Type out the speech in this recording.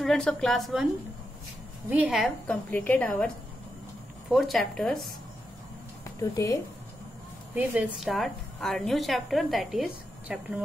Students of class 1, we have completed our 4 chapters. Today we will start our new chapter, that is chapter number